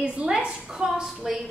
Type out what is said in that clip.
Is less costly.